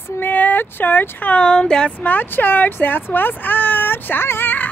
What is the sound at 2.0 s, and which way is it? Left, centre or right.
Speech, left.